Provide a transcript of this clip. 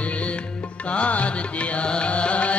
کارج۔